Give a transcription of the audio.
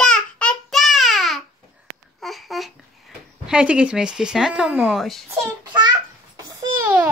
Həyətə getmək istəyirsən, Tomoş?